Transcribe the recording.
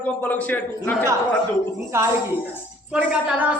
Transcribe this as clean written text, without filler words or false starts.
కొంపలకు షేటు నాకు వద్దు. ఇంకా ఆడికి కొడుక తలా.